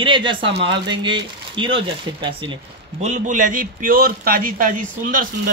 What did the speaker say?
हीरे जैसा माल देंगे, हीरो जैसे पैसे लें। बुलबुल है जी, प्योर ताजी ताजी सुंदर सुंदर।